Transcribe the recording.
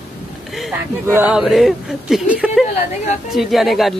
बाप रे, चीटिया ने काट।